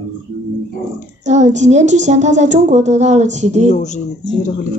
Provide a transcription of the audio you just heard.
几年之前他在中国得到了启迪。 Ее уже инициировали.